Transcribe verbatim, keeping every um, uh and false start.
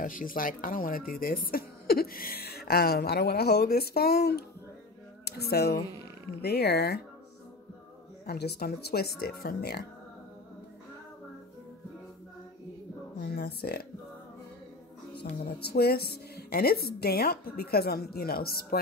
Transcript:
She's like, I don't wanna do this. um, I don't wanna hold this phone. So there, I'm just gonna twist it from there. And that's it. So I'm gonna twist, and it's damp because I'm, you know, spraying.